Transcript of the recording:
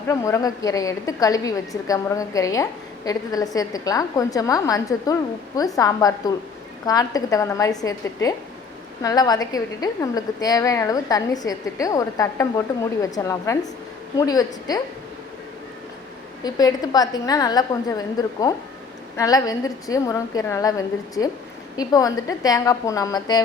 அப்புறம் முருங்கைக்கீரையை எடுத்து கழுவி வச்சுருக்கேன். முருங்கைக்கீரையை எடுத்து இதில் சேர்த்துக்கலாம். கொஞ்சமாக மஞ்சத்தூள், உப்பு, சாம்பார் தூள் காரத்துக்கு தகுந்த மாதிரி சேர்த்துட்டு நல்லா வதக்கி விட்டுட்டு நம்மளுக்கு தேவையான அளவு தண்ணி சேர்த்துட்டு ஒரு தட்டம் போட்டு மூடி வச்சிடலாம் ஃப்ரெண்ட்ஸ். மூடி வச்சுட்டு இப்போ எடுத்து பார்த்திங்கன்னா நல்லா கொஞ்சம் வெந்திருக்கும். நல்லா வெந்துருச்சு, முருங்கைக்கீரை நல்லா வெந்துருச்சு. இப்போ வந்துட்டு தேங்காய் பூ நம்ம